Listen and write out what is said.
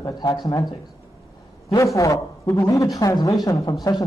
Attack semantics. Therefore, we believe a translation from session